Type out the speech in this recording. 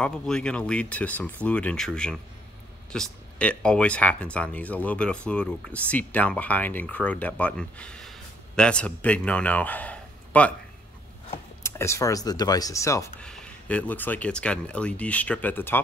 Probably going to lead to some fluid intrusion. Just, it always happens on these. A little bit of fluid will seep down behind and corrode that button. That's a big no-no. But as far as the device itself, it looks like it's got an LED strip at the top.